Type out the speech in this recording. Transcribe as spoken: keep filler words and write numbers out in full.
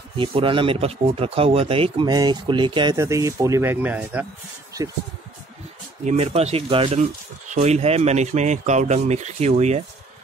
ये पुराना मेरे पास पोट रखा हुआ था एक, मैं इसको लेके आया था तो ये पॉली बैग में आया था। सिर्फ ये मेरे पास एक गार्डन सोइल है, मैंने इसमें काव डंग मिक्स की हुई है।